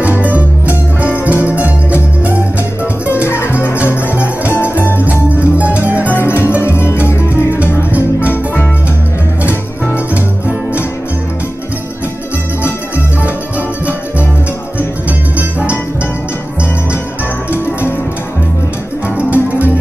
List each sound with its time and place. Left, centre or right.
0.0 s music: right
3.3 s music: left
5.0 s music: right
6.1 s music: left
7.5 s music: right
19.1 s music: right